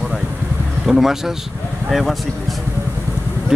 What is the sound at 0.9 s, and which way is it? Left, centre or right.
Speech, centre.